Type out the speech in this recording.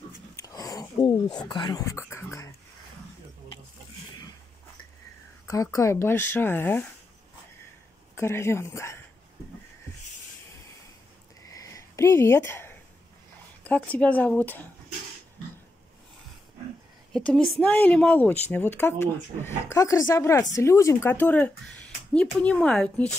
Ух, коровка какая. Какая большая, а? Коровенка. Привет. Как тебя зовут? Это мясная или молочная? Вот как разобраться людям, которые не понимают ничего?